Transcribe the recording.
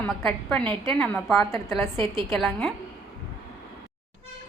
நம்ம கட் பண்ணிவிட்டு நம்ம பாத்திரத்தில் சேர்த்திக்கலாங்க.